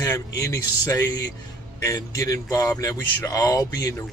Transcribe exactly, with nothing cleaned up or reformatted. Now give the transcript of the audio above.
Have any say and get involved. Now we should all be in the